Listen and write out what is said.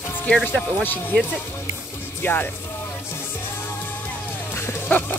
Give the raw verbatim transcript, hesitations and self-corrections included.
Scared of stuff, but once she gets it, got it.